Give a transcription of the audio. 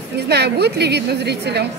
Не знаю, будет ли видно зрителям.